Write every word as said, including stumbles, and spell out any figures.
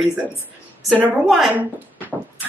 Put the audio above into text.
Reasons. So number one,